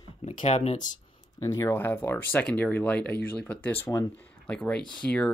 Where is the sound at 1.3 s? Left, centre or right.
Left.